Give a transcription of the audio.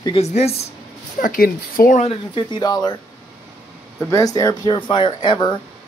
Because this fucking $450, the best air purifier ever,